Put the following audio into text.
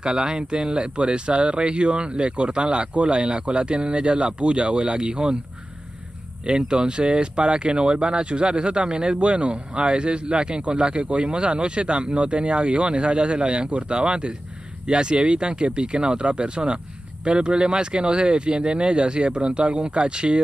Acá la gente por esta región le cortan la cola, y en la cola tienen ellas la puya o el aguijón. Entonces, para que no vuelvan a chuzar, eso también es bueno. A veces la que cogimos anoche no tenía aguijón, esa ya se la habían cortado antes. Y así evitan que piquen a otra persona. Pero el problema es que no se defienden ellas, si de pronto algún cachito.